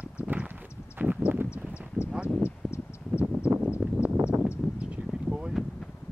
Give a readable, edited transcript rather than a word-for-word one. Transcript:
No. Stupid boy.